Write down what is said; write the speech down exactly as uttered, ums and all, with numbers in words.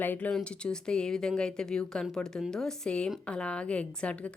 Flight లో నుంచి చూస్తే ఏ విధంగా అయితే వ్యూ కనపడుతుందో సేమ్ అలాగే ఎగ్జాక్ట్ గా.